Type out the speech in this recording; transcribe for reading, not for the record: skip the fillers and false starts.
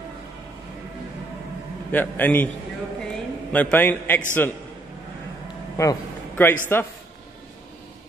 Yep, any? No pain. No pain, excellent. Well, great stuff.